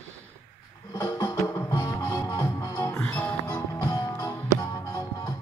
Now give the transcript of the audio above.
(no speech)